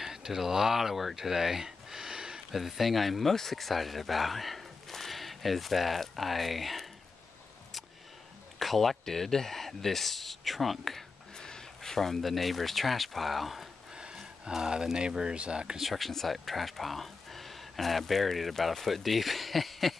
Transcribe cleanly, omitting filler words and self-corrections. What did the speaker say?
Did a lot of work today, but the thing I'm most excited about is that I collected this trunk from the neighbor's trash pile, the neighbor's construction site trash pile, and I buried it about a foot deep.